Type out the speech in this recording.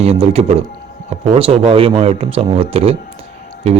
നിയന്ത്രിക്കപ്പെടും. അപ്പോൾ സ്വാഭാവികമായിട്ടും സമൂഹത്തിൽ വിവിധ